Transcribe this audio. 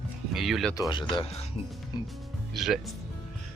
І Юля теж, да. Жесть.